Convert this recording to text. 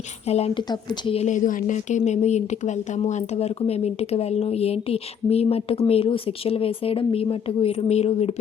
ఎలాంటి తప్పు చేయలేదు అన్నాకే మేము ఇంటికి వెళ్తాము. అంతవరకు మేము ఇంటికి వెళ్ళను. ఏంటి మీ మట్టుకు మీరు శిక్షలు వేసేయడం, మీ మట్టుకు మీరు.